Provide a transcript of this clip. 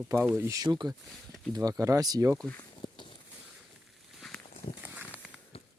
Попало і щука, і два карасі, і окунь.